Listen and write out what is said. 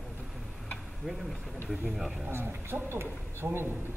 上でも下でも。的にはね。ちょっと正面に。